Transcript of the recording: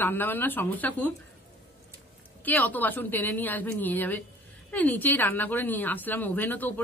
রান্না বান্নার সমস্যা খুব, কে অত বাসন টেনে নিয়ে আসবে নিয়ে যাবে, তাই নিচেই রান্না করে নিয়ে আসলাম। ওভেনও তো উপরে।